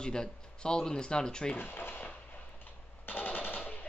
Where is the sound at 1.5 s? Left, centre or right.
Left.